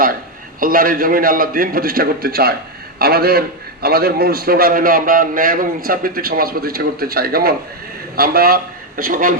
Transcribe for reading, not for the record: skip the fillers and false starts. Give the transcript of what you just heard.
আল্লাহর এই জমিন আল্লাহ দিন প্রতিষ্ঠা করতে চায়। আমাদের আমাদের মূল স্লোগান হলো আমরা ন্যায় এবং ইনসাফ ভিত্তিক সমাজ প্রতিষ্ঠা করতে চাই। কেমন? আমরা সকল।